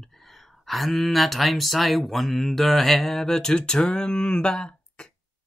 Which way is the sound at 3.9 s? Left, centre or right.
Left.